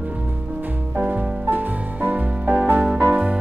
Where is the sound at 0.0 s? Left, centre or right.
Right.